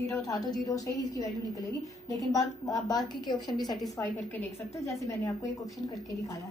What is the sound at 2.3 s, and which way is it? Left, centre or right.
A woman's voice, centre.